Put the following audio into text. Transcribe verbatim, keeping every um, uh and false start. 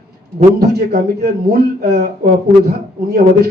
বন্ধু যে কমিটির মূল আহ, পুরোধা, উনি আমাদের।